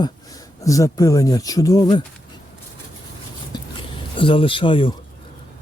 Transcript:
Запилення чудове. Залишаю.